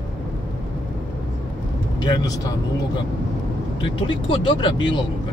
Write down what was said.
Jednostavno uloga. To je toliko dobra bila uloga.